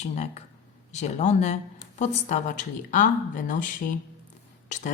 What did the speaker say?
Zielony, podstawa, czyli A wynosi 4.